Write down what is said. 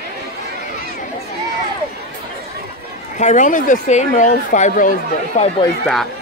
Pyrome is the same row, five rows, five boys back.